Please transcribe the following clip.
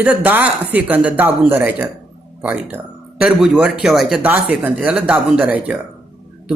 इथं 10 सेकंद दाबून धरायच्या. पहा, इथं टरबूजवर ठेवायचं, 10 सेकंद त्याला दाबून धरायचं.